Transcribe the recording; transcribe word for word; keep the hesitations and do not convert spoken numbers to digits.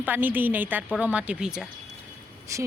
পানি দিই নাই, তারপরও মাটি ভিজা।